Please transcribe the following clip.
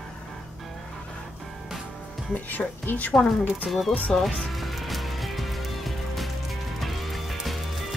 Make sure each one of them gets a little sauce.